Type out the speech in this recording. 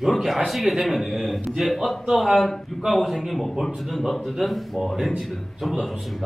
이렇게 아시게 되면은 이제 어떠한 육각으로 생긴 뭐 볼트든 너트든 뭐 렌치든 전부 다 좋습니다.